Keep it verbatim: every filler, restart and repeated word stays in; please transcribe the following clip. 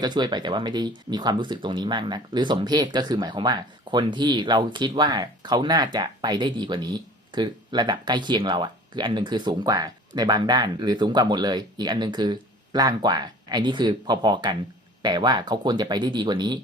ก็ช่วยไปแต่ว่าไม่ได้มีความรู้สึกตรงนี้มากนัก หรือสมเพชก็คือหมายความว่า คนที่เราคิดว่าเขาน่าจะไปได้ดีกว่านี้ คือระดับใกล้เคียงเราอะคืออันหนึงคือสูงกว่าในบางด้านหรือสูงกว่าหมดเลย อีกอันหนึงคือล่างกว่าอันนี้คือพอๆกัน แต่ว่าเขาควรจะไปได้ดีกว่านี้